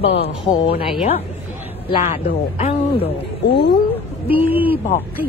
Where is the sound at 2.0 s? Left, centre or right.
Left.